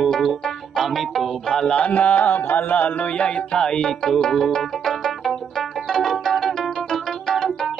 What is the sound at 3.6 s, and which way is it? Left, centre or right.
Music, centre.